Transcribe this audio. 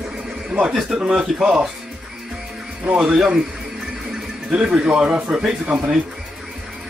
In my distant and murky past, when I was a young delivery driver for a pizza company,